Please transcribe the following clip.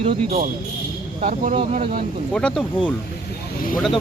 বিরোধী দল, তারপরেও আপনারা জয়েন করলেন। ওটা তো ভুল, ওটা তো।